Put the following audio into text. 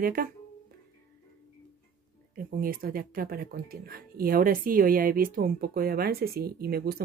De acá. Con esto de acá para continuar. Y ahora sí, yo ya he visto un poco de avances y me gusta.